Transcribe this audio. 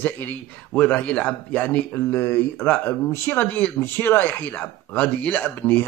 الجزائري وين راه يلعب، يعني ماشي رايح يلعب، غادي يلعب النهائي.